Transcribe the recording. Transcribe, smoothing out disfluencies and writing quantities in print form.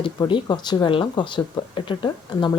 അരിപ്പൊടി, കുറച്ച് വെള്ളം, കുറച്ച് ഉപ്പ് ഇട്ടിട്ട് നമ്മൾ.